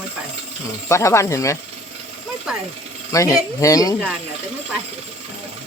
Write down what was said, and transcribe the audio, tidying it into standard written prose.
ไม่ไป ป้าท่าบ้านเห็นไหม ไม่ไป ไม่เห็นเห็น เหตุการณ์น่ะแต่ไม่ไป